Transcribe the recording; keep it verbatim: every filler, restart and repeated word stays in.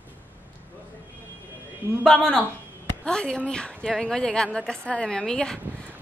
Vámonos. Ay, Dios mío, ya vengo llegando a casa de mi amiga.